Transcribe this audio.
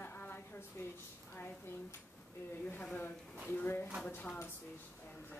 I like her speech. I think you really have a ton of speech and.